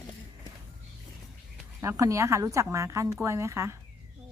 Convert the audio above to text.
แล้วคนนี้ค่ะ รู้จักม้าก้านกล้วยไหมคะ?